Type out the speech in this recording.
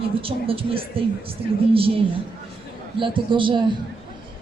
Wyciągnąć mnie z tego więzienia. Dlatego, że